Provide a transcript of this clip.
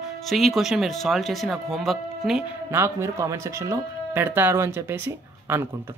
So ఈ question మీరు solve చేసి నాకు హోంవర్క్ని నాకు మీరు కామెంట్ సెక్షన్లో పెడతారు అని చెప్పేసి అనుకుంటున్నాను.